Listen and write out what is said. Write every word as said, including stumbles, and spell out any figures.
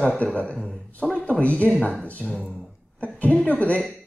がってるかで、うん、その人の威厳なんですよ。うん、だから権力で。